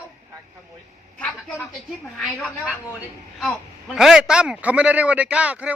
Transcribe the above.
ขับจนจะชิบหายรถแล้ว เอ้า มัน เฮ้ย ตั้ม เขาไม่ได้เรียกว่าเดก้า เขาเรียก